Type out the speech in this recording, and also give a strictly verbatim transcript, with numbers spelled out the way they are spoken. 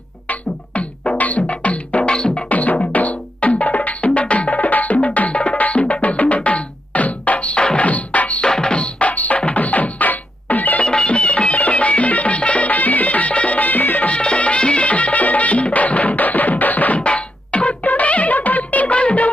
கொட்டு மேளம் கொட்டிக்கொண்டு.